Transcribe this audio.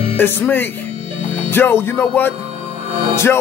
It's me. Yo, you know what? Yo.